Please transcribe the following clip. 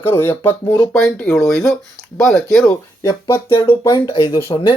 73.75, ಬಾಲಕಿಯರು 72.50.